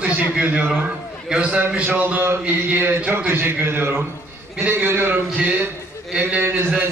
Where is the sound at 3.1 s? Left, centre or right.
Right.